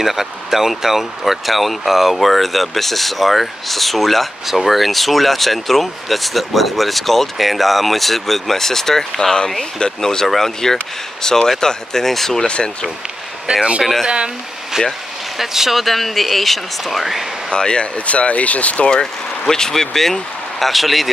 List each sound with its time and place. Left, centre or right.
0.0 s speech: centre
12.4 s speech: left
13.5 s speech: right
14.8 s speech: centre
17.5 s speech: left
17.9 s speech: left
19.4 s speech: centre